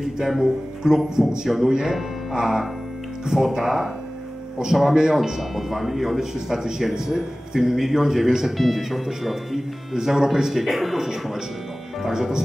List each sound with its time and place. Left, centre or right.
0.0 s speech: centre
4.9 s speech: centre
12.0 s speech: centre